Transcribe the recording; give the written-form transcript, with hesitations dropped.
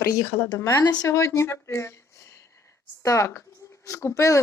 Приїхала до мене сьогодні. Так, скупили.